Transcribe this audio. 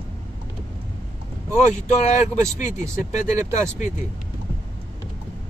Όχι, τώρα έρχομαι σπίτι, σε 5 λεπτά σπίτι.